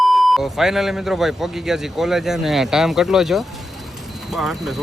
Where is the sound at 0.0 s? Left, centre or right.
Centre.